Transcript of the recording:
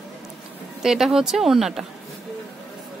তো এটা হচ্ছে ওড়নাটা।